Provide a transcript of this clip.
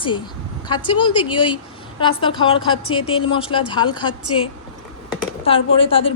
খাচ্ছে বলতে কি, ওই রাস্তার খাবার খাচ্ছে, তেল মশলা ঝাল খাচ্ছে, তারপরে তাদের।